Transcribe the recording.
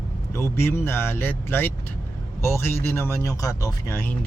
Low beam na LED light. Okay din naman yung cut off niya. Hindi